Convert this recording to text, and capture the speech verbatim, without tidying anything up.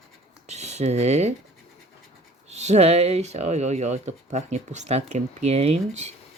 Trzy, sześć, oj, oj, oj, to pachnie pustakiem, pięć.